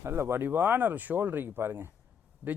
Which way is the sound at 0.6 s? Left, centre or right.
Right.